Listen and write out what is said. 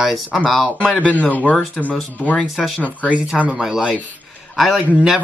Guys, I'm out. Might have been the worst and most boring session of crazy time of my life. I like never.